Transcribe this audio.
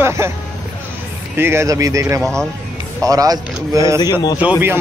ठीक है, अभी देख रहे हैं माहौल। और आज जो भी हम।